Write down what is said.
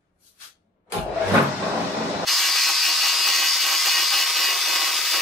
(no speech)